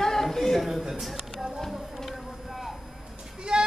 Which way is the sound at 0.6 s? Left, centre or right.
Centre.